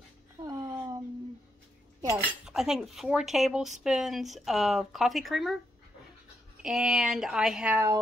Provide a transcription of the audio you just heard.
Yeah, I think 4 tablespoons of coffee creamer. And I have